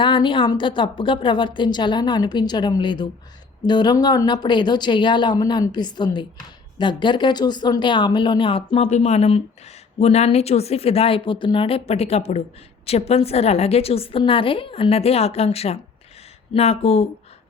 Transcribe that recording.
అని ఆమెతో తప్పుగా ప్రవర్తించాలని అనిపించడం లేదు. దూరంగా ఉన్నప్పుడు ఏదో చెయ్యాలి ఆమెను అనిపిస్తుంది. దగ్గరగా చూస్తుంటే ఆమెలోని ఆత్మాభిమానం గుణాన్ని చూసి ఫిదా అయిపోతున్నాడు ఎప్పటికప్పుడు. చెప్పండి సార్, అలాగే చూస్తున్నారే అన్నది ఆకాంక్ష. నాకు.